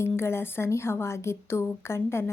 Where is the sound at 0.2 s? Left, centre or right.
Left.